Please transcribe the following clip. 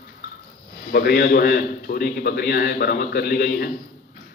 बकरियां जो हैं, चोरी की बकरियां हैं, बरामद कर ली गई हैं।